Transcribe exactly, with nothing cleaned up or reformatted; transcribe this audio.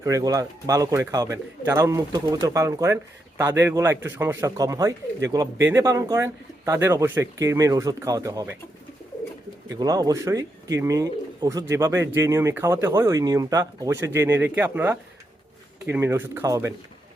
Regular ভালো করে খাওয়াবেন। যারা উন্মুক্ত কবুতর পালন করেন তাদেরগুলো একটু সমস্যা কম হয়, যেগুলো বেঁধে পালন করেন তাদের অবশ্যই কৃমির ওষুধ খাওয়াতে হবে। এগুলো অবশ্যই কৃমি ওষুধ যেভাবে যে নিয়মে খাওয়াতে হয় ওই নিয়মটা অবশ্যই জেনে রেখে আপনারা কৃমির ওষুধ খাওয়াবেন।